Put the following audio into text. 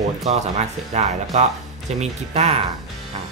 นก็สามารถเสียบได้ แล้วก็จะมีกีตาร์